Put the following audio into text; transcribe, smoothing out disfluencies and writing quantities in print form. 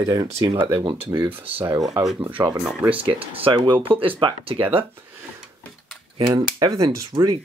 They don't seem like they want to move, so I would much rather not risk it. So we'll put this back together. Again, everything just really